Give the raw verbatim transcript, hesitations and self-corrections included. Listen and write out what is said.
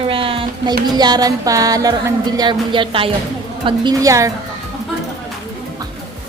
May bilyaran pa. Laro ng bilyar-bilyar tayo. Magbilyar.